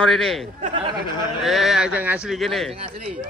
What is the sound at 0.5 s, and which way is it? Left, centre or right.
Speech, right.